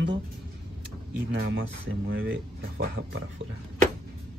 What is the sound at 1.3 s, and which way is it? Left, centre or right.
Speech, right.